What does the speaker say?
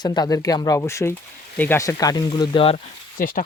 তাদেরকে আমরা অবশ্যই এই গাছের কাটিংগুলো দেওয়ার চেষ্টা।